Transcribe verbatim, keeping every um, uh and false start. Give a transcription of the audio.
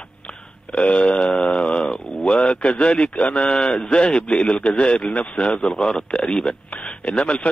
آه وكذلك أنا ذاهب إلى الجزائر لنفس هذا الغرض تقريبا. إنما الفن.